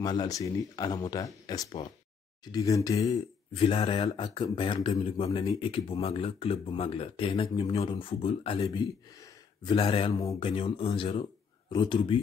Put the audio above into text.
Malal Seni Alamouta Sport. Ci diggante Villarreal ak Bayern de Munich, moom ne ni équipe bu mag la, club bu mag la. Tey nag ñoom ñoo doon football. Aller bi, Villarreal moo gagné woon 1-0, retour bi.